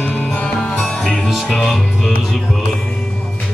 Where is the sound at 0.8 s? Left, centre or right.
Centre.